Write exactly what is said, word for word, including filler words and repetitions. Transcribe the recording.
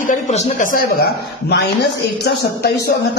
ठिकाणी प्रश्न कसा आहे बघा, मायनस एकचा सत्तावीसवा घात.